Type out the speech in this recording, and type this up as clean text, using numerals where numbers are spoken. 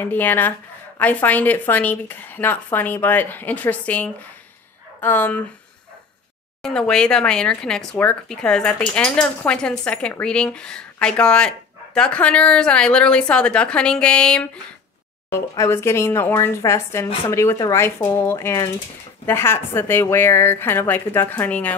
Indiana. I find it funny, not funny, but interesting. In the way that my interconnects work, because at the end of Quentin's second reading, I got Duck Hunters, and I literally saw the duck hunting game. I was getting the orange vest and somebody with a rifle and the hats that they wear, kind of like duck hunting.